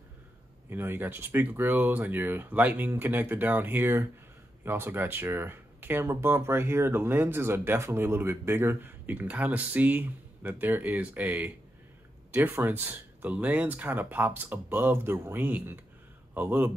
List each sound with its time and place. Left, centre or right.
0.7 s speech: right